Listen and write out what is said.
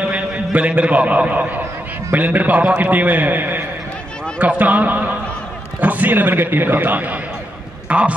बेलेंडर बाबा, बेलेंडर बाबा की टीम है कप्तान खुशी 11 के टीम कप्तान। आप।